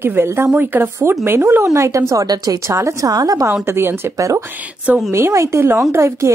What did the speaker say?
వెళ్దాము, ఇక్కడ ఫుడ్ మెనూలో ఉన్న ఐటమ్స్ ఆర్డర్ చేయి, చాలా చాలా బాగుంటది అని చెప్పారు. సో మేమైతే లాంగ్ డ్రైవ్ కి.